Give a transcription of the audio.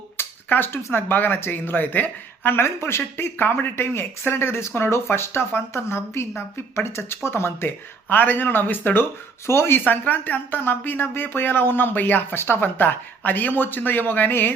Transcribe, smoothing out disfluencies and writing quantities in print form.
Costumes నాకు బాగా నచ్చాయి ఇందులో అయితే. And Naveen Polishetty comedy time ఎక్సలెంట్గా తీసుకున్నాడు. ఫస్ట్ హాఫ్ అంతా నవ్వి నవ్వి పడి చచ్చిపోతాం అంతే, ఆ రేంజ్లో నవ్విస్తాడు. సో ఈ సంక్రాంతి అంతా నవ్వి నవ్వే పోయేలా ఉన్నాం భయ్యా ఫస్ట్ హాఫ్ అంతా. అది ఏమొచ్చిందో ఏమో కానీ.